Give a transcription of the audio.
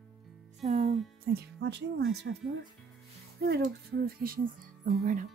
So thank you for watching. Like, subscribe for more. Really don't for notifications. Over and out.